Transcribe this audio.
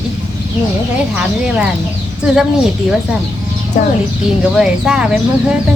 อีหนุ่ยก็ได้ถามอยู่เด้ว่าอั่นซื้อส่ำนี้ติว่าซั่น จ้า มื้อนี้ตีนก็บ่ได้ซ่าไปมื้อตั้ง